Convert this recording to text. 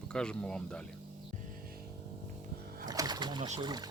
Покажемо вам далі. А пустимо нашу рибку.